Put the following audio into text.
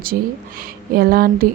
ఎలాంటి.